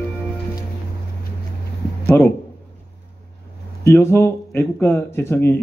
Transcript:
바로 이어서 애국가 제창이.